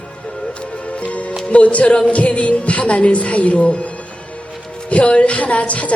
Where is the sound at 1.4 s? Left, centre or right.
Left.